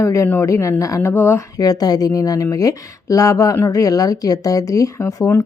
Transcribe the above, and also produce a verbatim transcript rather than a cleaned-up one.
Video ನೋಡಿ ನನ್ನ ಅನುಭವ ಹೇಳ್ತಾ ಇದ್ದೀನಿ ನಾನು ನಿಮಗೆ. ಲಾಭ ನೋಡಿರಿ, ಎಲ್ಲರೂ ಕೇಳ್ತಾ ಇದ್ರಿ ಫೋನ್.